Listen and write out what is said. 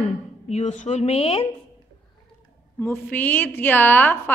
Useful means मुफीद या।